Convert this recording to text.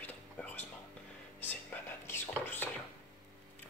Putain, heureusement, c'est une banane qui se coupe tout seul.